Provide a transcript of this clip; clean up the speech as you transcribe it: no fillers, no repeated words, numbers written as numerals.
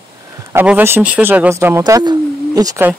Albo weź im świeżego z domu, tak? Idź kaj.